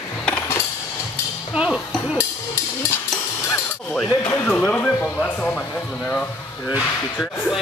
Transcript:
Oh, good. It gives a little bit, but less on my hands are narrow. Good.